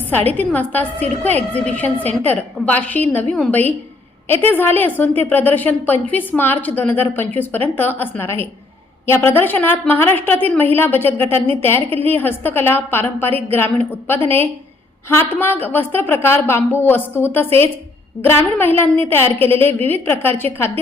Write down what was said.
3:30 वाजता CIDCO exhibition centre, Vashi, Navi Mumbai येथे झाले असून ते प्रदर्शन 25 मार्च 2025 पर्यंत असणार आहे. या प्रदर्शनात महाराष्ट्रातील महिला बचत गटांनी तयार केलेली हस्तकला, पारंपरिक ग्रामीण उत्पादने, हातमाग, वस्त्रप्रकार, बांबू वस्तू तसेच ग्रामीण महिलांनी तयार केलेले विविध प्रकारचे खाद्य.